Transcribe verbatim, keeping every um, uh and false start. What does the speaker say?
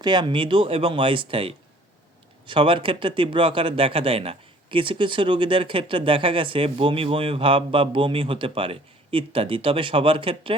মৃদু এবং অস্থায়ী, সবার ক্ষেত্রে তীব্র আকারে দেখা দেয় না। কিছু কিছু রোগীদের ক্ষেত্রে দেখা গেছে বমি বমি ভাব বা বমি হতে পারে ইত্যাদি, তবে সবার ক্ষেত্রে।